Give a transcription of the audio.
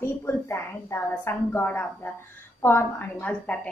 People thank the sun god of the farm animals. That.